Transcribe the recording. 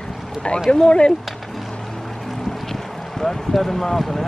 Hi, good morning. That's 7 miles an hour.